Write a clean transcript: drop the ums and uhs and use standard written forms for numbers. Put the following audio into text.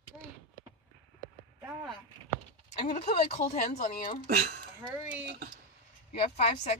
Hurry. Bella. I'm gonna put my cold hands on you. Hurry. You have 5 seconds.